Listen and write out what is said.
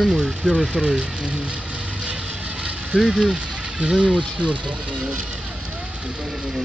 Мой первый, второй. Третий, и за него четвертый.